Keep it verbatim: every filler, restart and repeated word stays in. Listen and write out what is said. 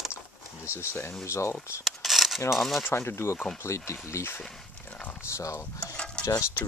This is the end result. You know, I'm not trying to do a complete deleafing, you know, so just to